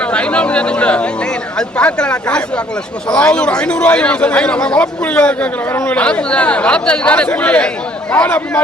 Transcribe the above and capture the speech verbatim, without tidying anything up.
அது பார்க்கல, நான் காசு பார்க்கல, சும்மா. அதாவது ஒரு ஐநூறு ரூபாய் கேட்கறேன். வளர்ப்பு கூலி கேட்கிறேன், வேற ஒண்ணும் கிடையாது. வளர்த்ததுக்கு தானே கூலி. மாடு அப்படி.